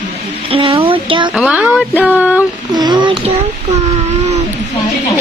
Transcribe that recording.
Mau coklat. Mau dong. Mau coklat.